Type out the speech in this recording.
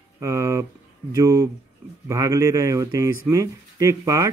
जो भाग ले रहे होते हैं इसमें, टेक पार्ट।